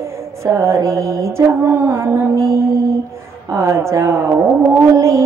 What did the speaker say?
सारे जहान में। आ जाओ भोले।